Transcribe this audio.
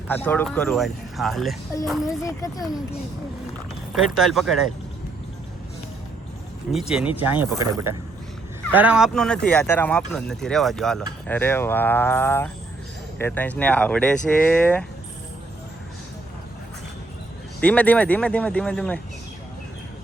આ થોડુંક કરું, હાલ. હા, લે. ઓલું નજીક હતું ને એટલે. કઈ તો હાલ, પકડ, હાલ. નીચે નીચે અહીંયા પકડે બેટા. તારા માપનું નથી આ, તારા માપનું જ નથી, રેવા દો. હાલો. અરે વાહ, હેતાંશને આવડે છે. ધીમે ધીમે ધીમે ધીમે ધીમે ધીમે.